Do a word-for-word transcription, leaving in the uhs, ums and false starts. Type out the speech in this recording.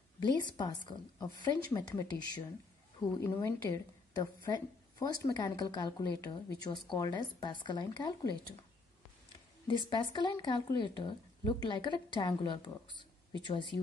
Blaise Pascal, a French mathematician who invented the first mechanical calculator, which was called as Pascaline calculator. This Pascaline calculator looked like a rectangular box, which was used.